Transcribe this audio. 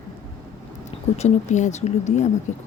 কুচনো পেঁয়াজগুলো দিয়ে আমাকে।